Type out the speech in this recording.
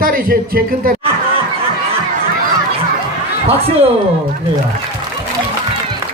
딸이 제 큰 딸. 박수! 그래요.